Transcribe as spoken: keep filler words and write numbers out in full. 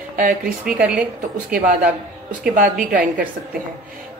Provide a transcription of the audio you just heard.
Crispy कर लें तो उसके बाद आप उसके बाद भी ग्राइंड कर सकते हैं।